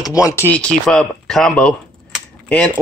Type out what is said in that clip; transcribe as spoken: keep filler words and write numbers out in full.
One key, key fob combo. And